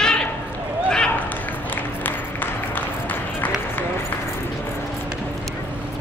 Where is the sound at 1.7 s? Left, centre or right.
Left.